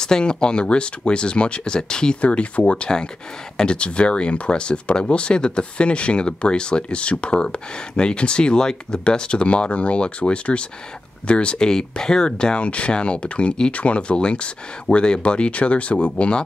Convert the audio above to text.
Thing on the wrist weighs as much as a T-34 tank, and it's very impressive, but I will say that the finishing of the bracelet is superb. Now you can see, like the best of the modern Rolex Oysters, there's a pared down channel between each one of the links where they abut each other, so it will not